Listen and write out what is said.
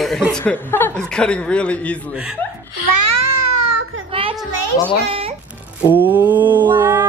It's cutting really easily. Wow, congratulations. Mama? Oh.